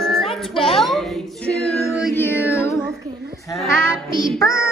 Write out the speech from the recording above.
Is that 12? To you. Happy birthday.